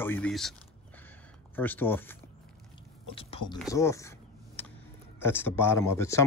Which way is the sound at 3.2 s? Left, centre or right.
Left.